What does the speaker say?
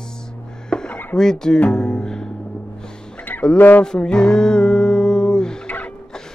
We do. I learn from you.